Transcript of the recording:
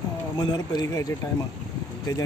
मनोहर पर्रीकराच्या टायमार तेज्या.